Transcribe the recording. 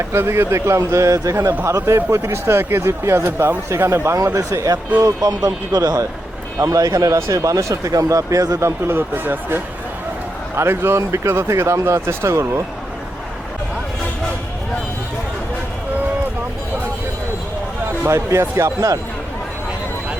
একটা দিকে দেখলাম যে যেখানে ভারতে 35 টাকা কেজি পেঁয়াজের দাম, সেখানে বাংলাদেশে এত কম দাম কি করে হয়? আমরা এখানে রাজশাহী বানেশ্বর থেকে আমরা পেঁয়াজের দাম তুলে ধরতেছি আজকে। আরেকজন বিক্রেতা থেকে দাম জানার চেষ্টা করব। ভাই, পেঁয়াজ কি আপনার?